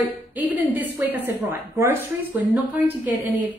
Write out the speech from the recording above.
Even in this week, I said, right, groceries, we're not going to get any.